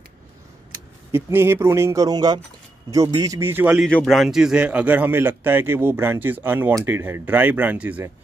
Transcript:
इतनी ही प्रूनिंग करूंगा। जो बीच बीच वाली जो ब्रांचेज है, अगर हमें लगता है कि वो ब्रांचेज अनवांटेड है, ड्राई ब्रांचेज है,